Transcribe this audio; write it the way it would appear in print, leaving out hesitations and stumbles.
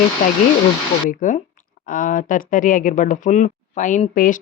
ಪೇಸ್ಟಾಗಿ ರುಬ್ಕೋಬೇಕು. ತರ್ತರಿ ಆಗಿರಬಾರ್ದು, full fine paste.